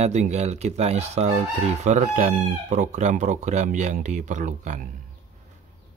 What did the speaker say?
Tinggal kita install driver dan program-program yang diperlukan.